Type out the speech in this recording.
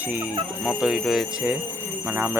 মতোই রয়েছে, মানে আমরা।